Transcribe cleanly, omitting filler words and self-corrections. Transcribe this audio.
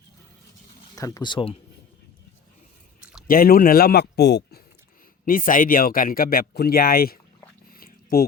ท่านผู้ชม ยายรุ่นน่ะลาวมักปลูก นิสัยเดียวกันกับแบบคุณยาย ปลูก